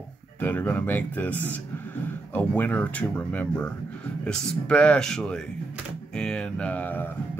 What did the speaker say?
that are going to make this a winter to remember, especially in the